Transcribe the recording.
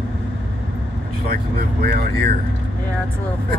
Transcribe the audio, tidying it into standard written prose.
Would you like to live way out here? Yeah, it's a little far.